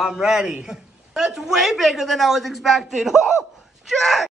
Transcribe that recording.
I'm ready. That's way bigger than I was expecting. Oh, Jack!